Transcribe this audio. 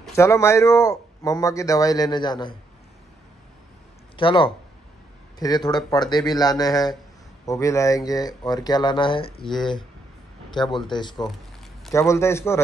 चलो मायरू, मम्मा की दवाई लेने जाना है, चलो। फिर ये थोड़े पर्दे भी लाने हैं, वो भी लाएंगे। और क्या लाना है, ये क्या बोलते हैं इसको, क्या बोलते हैं इसको?